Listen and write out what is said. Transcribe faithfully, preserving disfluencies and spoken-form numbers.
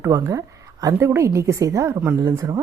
வாங்க. அந்த கூட இன்றைக்கி செய்தால் ரொம்ப நல்லதுன்னு சொல்லுவாங்க.